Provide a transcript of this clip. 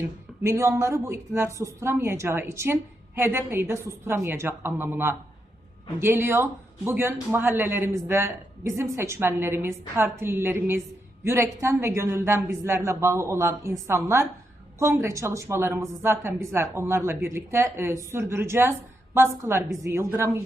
Milyonları bu iktidar susturamayacağı için HDP'yi de susturamayacak anlamına geliyor. Bugün mahallelerimizde bizim seçmenlerimiz, partililerimiz, yürekten ve gönülden bizlerle bağı olan insanlar, kongre çalışmalarımızı zaten bizler onlarla birlikte sürdüreceğiz. Baskılar bizi yıldıramayacak.